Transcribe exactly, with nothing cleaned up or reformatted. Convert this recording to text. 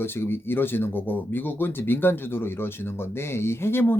지금 이- 이루어지는 거고 미국은 이제 민간 주도로 이루어지는 건데 이 헤게모니.